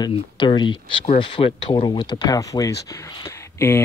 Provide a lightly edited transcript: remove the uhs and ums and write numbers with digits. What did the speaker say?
30 square foot total with the pathways. And